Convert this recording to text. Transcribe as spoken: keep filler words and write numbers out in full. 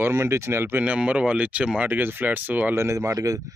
Government ఇచ్చిన LP number, వాళ్ళు ఇచ్చే మార్టిగేజ్ ఫ్లాట్స్, వాళ్ళు అనేది మార్టిగేజ్.